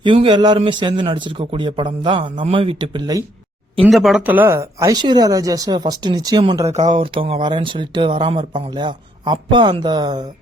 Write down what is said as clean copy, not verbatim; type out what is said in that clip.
இவங்க எல்லாருமே சேர்ந்து நடிச்சிருக்கக்கூடிய படம் தான் நம்ம வீட்டு பிள்ளை. இந்த படத்துல ஐஸ்வர்யா ராஜேஷை ஃபர்ஸ்ட் நிச்சயம் பண்றதுக்காக ஒருத்தவங்க வரேன்னு சொல்லிட்டு வராம இருப்பாங்க இல்லையா, அப்ப அந்த